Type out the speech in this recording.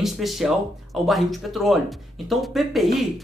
Em especial ao barril de petróleo. Então o PPI